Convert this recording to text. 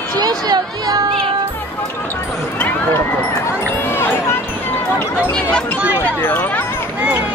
지윤 씨 여기요. 뒤로 갈게요.